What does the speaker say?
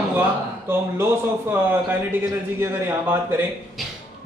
हुआ। तो हम loss of kinetic energy की अगर यहाँ बात करें।